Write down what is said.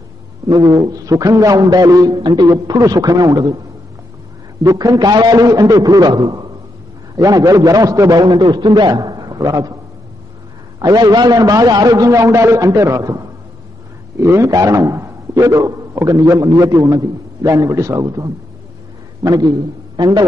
నువ్వు సుఖంగా ఉండాలి అంటే ఎప్పుడూ సుఖమే ఉండదు. దుఃఖం కావాలి అంటే ఎప్పుడూ రాదు. అయ్యా నాకు ఇవాళ జ్వరం వస్తే బాగుందంటే వస్తుందా? రాదు. అయ్యా ఇవాళ నేను బాగా ఆరోగ్యంగా ఉండాలి అంటే రాదు. ఏం కారణం? ఏదో ఒక నియతి ఉన్నది, దాన్ని బట్టి సాగుతుంది. మనకి ఎండ.